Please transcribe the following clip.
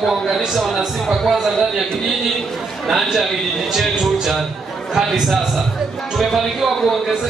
Kuunganisha wanasimba kwanza ndani ya kijiji na nje ya kijiji chetu cha hadi sasa tumefanikiwa kuongeza.